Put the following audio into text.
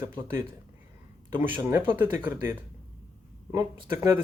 Платити. Тому що не платити кредит, ну, стикнетеся.